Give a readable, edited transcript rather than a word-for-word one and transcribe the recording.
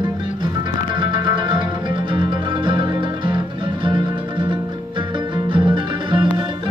(no speech)